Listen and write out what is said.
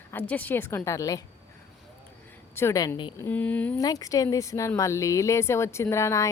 Adjust చేసుకుంటారులే. చూడండి, next ఏం తీస్తున్నాను, మళ్ళీ లేసే వచ్చిందిరా.